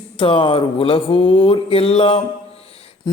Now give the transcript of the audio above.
தார் உலகோர் எல்லாம்.